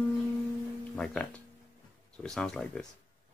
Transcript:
Like that. So it sounds like this.